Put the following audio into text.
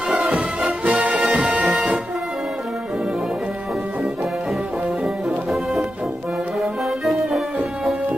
(no speech)